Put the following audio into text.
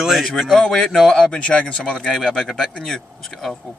Then she went, oh wait, no, I've been shagging some other guy with a bigger dick than you. I was like, oh, well,